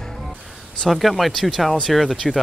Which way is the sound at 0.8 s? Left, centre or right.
Centre.